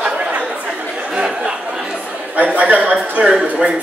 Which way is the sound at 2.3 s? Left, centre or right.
Right.